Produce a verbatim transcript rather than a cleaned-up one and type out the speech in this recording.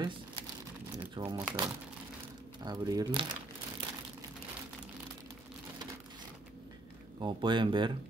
De hecho, vamos a abrirla. Como pueden ver,